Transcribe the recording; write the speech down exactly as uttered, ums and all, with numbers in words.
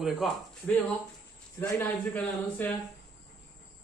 ꯎꯔꯦꯀꯣ? ꯁꯤꯗ ꯌꯦꯡꯉꯣ, ꯁꯤꯗ ꯑꯩꯅ ꯍꯥꯏꯕꯁꯦ ꯀꯅꯥꯅꯣ ꯁꯦ?